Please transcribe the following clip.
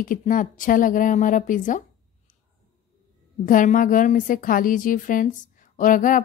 कितना अच्छा लग रहा है हमारा पिज़्ज़ा। गर्मा गर्म इसे खा लीजिए फ्रेंड्स। और अगर आप।